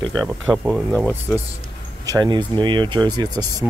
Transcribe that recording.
To grab a couple, and then what's this Chinese New Year jersey? It's a small.